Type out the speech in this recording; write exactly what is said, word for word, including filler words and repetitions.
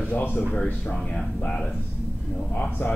Is also very strong at lattice. You know, oxide.